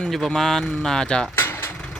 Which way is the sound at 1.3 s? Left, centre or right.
Left.